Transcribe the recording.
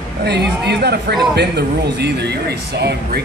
I mean, he's not afraid to bend the rules either. You already saw him break.